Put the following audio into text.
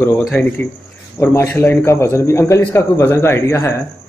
Growth है इनकी। और माशाल्लाह इनका वज़न भी, अंकल इसका कोई वज़न का आइडिया है?